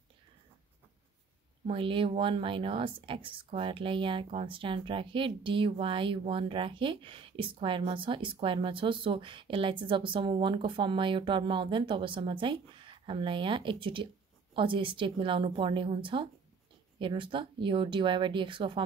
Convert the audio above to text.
मैले 1 minus x स्क्वायरलाई यहाँ constant राखेँ, डिवाई 1 राखेँ, स्क्वायरमा छ, स्क्वायरमा छ। सो यसलाई चाहिँ जबसम्म 1को फर्ममा यो टर्ममा आउँदैन, तबसम्म चाहिँ हामीलाई यहाँ एकचोटि अझै स्टेप मिलाउनु पर्ने हुन्छ। हेर्नुहोस् त, यो डिवाई बाई डिएक्सको फर्म।